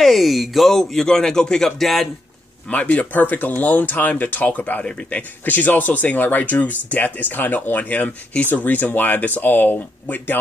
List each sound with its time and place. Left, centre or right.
0.0 s speech: centre
2.7 s speech: left